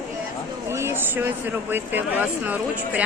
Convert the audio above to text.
І щось зробити власноруч.